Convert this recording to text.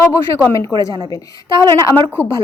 অবশ্যই কমেন্ট করে জানাবেন, তাহলে না আমার খুব ভালো।